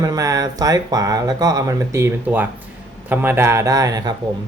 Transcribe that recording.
มันมาซ้ายขวาแล้วก็เอามันมาตีเป็นตัว ธรรมดาได้นะครับผม